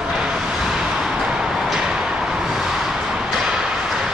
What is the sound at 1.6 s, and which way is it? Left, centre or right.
Vehicle, centre.